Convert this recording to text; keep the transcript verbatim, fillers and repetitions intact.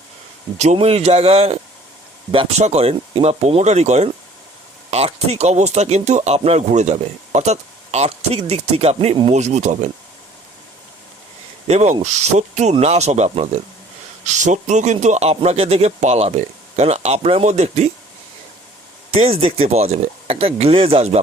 জমির জায়গায় ব্যবসা করেন কিংবা প্রমোটারি করেন, আর্থিক অবস্থা কিন্তু আপনার ঘুরে যাবে, অর্থাৎ আর্থিক দিক থেকে আপনি মজবুত হবেন এবং শত্রু নাশ হবে আপনাদের। শত্রু কিন্তু আপনাকে দেখে পালাবে, কারণ আপনার মধ্যে একটি তেজ দেখতে পাওয়া যাবে, একটা গ্লেজ আসবে।